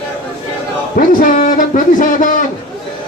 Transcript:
പ്രതിഷേധം, പ്രതിഷേധം.